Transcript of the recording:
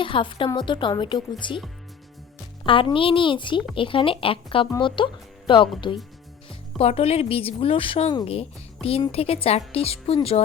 হাফটা মতো টমেটো কুচি, আর নিয়ে নিয়েছি এখানে 1 কাপ মতো টক দই। পটলের বীজগুলোর সঙ্গে 3 থেকে 4 স্পুন জল।